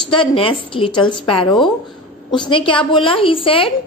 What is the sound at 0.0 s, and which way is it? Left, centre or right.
A woman's voice, centre.